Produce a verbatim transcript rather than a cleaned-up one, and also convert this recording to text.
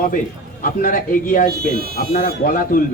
হবে, আপনারা এগিয়ে আসবেন, আপনারা গলা তুলবেন।